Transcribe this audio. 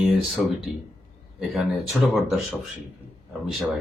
ছবিটি এখানে ছোট পর্দার সব শিল্পী আর মিশা ভাই।